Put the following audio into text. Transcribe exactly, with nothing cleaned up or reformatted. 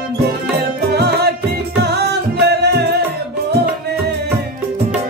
বনের পাখি কান্দে রে বনে।